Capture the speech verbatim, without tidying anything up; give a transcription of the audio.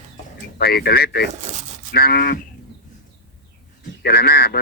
ไปก็เลยไป นั่ง พิจารณาเบิ่ง